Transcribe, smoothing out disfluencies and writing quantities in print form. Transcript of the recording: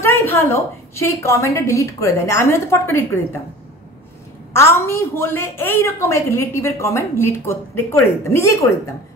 এতটাই ভালো, সেই কমেন্টটা ডিলিট করে দেয় না। আমি হয়তো ফটকা ডিলিট করে দিতাম। আমি হলে এইরকম এক রিলেটিভের কমেন্ট ডিলিট করে দিতাম, নিজেই করে দিতাম।